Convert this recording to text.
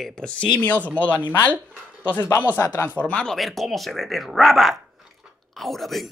Pues simio, su modo animal. Entonces vamos a transformarlo a ver cómo se ve de Rabbit. Ahora vengo.